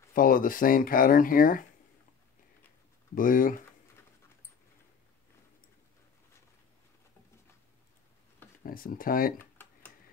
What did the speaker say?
Follow the same pattern here. Blue, nice and tight.